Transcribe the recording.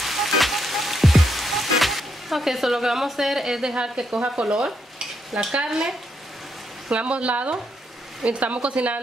Ok, so lo que vamos a hacer es dejar que coja color la carne en ambos lados. Estamos cocinando.